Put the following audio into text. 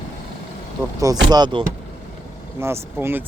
Тобто ззаду у нас повноцінний.